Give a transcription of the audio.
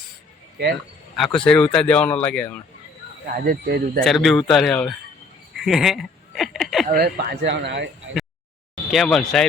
કે? આખું શરીર ઉતારી દેવાનું લાગે હવે. આજે જ પેટ ઉતાર. ચરબી ઉતારે હવે. હવે પાંચ રાઉન્ડ આવે. કેમ પણ સાહેબ?